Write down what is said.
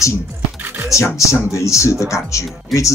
进奖项的一次的感觉，因为之。